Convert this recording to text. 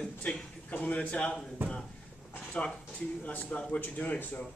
Take a couple minutes out and talk to us about what you're doing. So.